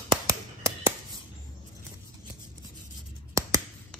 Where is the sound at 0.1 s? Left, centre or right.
Centre.